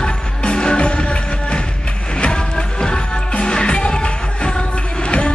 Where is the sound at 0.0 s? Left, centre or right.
Left.